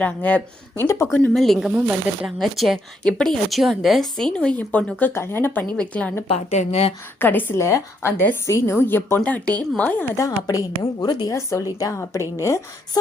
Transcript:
இந்த பக்கம் நம்ம லிங்கமும் வந்துடுறாங்க. ச்சே, எப்படியாச்சும் அந்த சீனுவை என் பொண்ணுக்கு கல்யாணம் பண்ணி வைக்கலான்னு பார்த்தேங்க. கடைசியில் அந்த சீனு என் பொண்டாட்டி மாயாதான் அப்படின்னு உறுதியாக சொல்லிட்டான் அப்படின்னு.